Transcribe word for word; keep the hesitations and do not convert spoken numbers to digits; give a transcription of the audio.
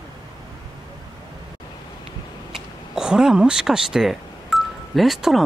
これはもしかしてレストラン。